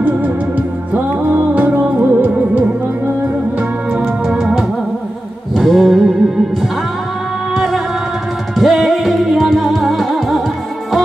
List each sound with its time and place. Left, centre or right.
0.0 s music: right
4.0 s organ: centre
5.5 s music: centre
7.5 s music: centre